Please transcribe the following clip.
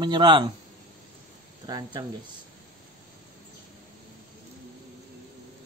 Menyerang. Terancam guys.